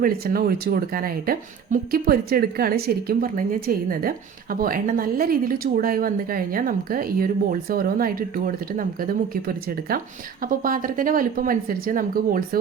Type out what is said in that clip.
വെളിച്ചെണ്ണ ഒഴിച്ചു കൊടുക്കാനായിട്ട്. മുക്കി പൊരിച്ചെടുക്കുകയാണ് ശരിക്കും പറഞ്ഞു കഴിഞ്ഞാൽ ചെയ്യുന്നത്. അപ്പോൾ എണ്ണ നല്ല രീതിയിൽ ചൂടായി വന്നു കഴിഞ്ഞാൽ നമുക്ക് ഈ ഒരു ബോൾസ് ഓരോന്നായിട്ട് ഇട്ട് കൊടുത്തിട്ട് നമുക്കത് മുക്കി പൊരിച്ചെടുക്കാം. അപ്പോൾ പാത്രത്തിന്റെ വലുപ്പം അനുസരിച്ച് നമുക്ക് ബോൾസ്